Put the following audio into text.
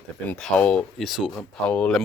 แต่เป็นเทาอีซูครับเทาแลม